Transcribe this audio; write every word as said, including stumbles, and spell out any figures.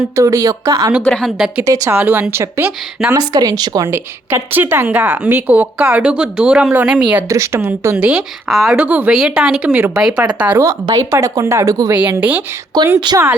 భగవంతుడి యొక్క అనుగ్రహం దక్కితే చాలు అని చెప్పి నమస్కరించుకోండి. ఖచ్చితంగా మీకు ఒక్క అడుగు దూరంలోనే మీ అదృష్టం ఉంటుంది. ఆ అడుగు వేయటానికి మీరు భయపడతారు. భయపడకుండా అడుగు వేయండి. కొంచెం.